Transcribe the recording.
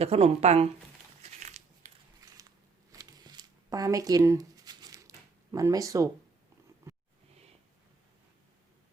กับขนมปัง ป้าไม่กิน มันไม่สุก